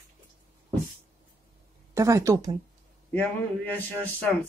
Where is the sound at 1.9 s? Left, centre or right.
Centre.